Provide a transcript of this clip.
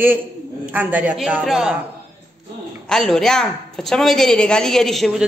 E andare a tavola. Allora, facciamo vedere i regali che hai ricevuto.